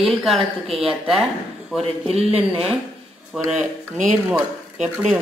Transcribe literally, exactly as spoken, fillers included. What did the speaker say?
வெயில் காலத்துக்கு ஏற்ற ஒரு ஜில்லுன்னு ஒரு நீர்மோர் எப்படி.